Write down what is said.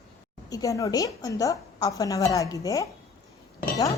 ಈಗ ನೋಡಿ, ಒಂದು half an hour ಆಗಿದೆ. ಈಗ.